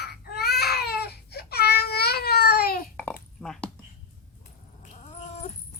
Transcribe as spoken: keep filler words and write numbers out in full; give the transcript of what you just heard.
มา